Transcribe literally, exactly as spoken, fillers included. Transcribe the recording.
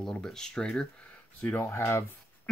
A little bit straighter, so you don't have